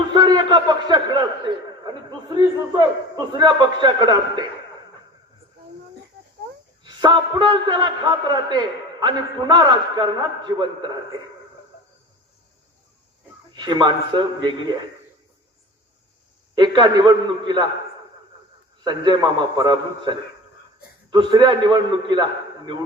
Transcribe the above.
सुसर एका पक्षाकडे असते आणि दुसरी सुसर दुसऱ्या पक्षाकडे असते. सापडल त्याला खात राहते आणि पुन्हा राजकारणात जिवंत राहते. ही माणसं वेगळी आहेत. एका निवडणुकीला संजय मामा पराभूत झाले, दुसऱ्या निवडणुकीला निवडून.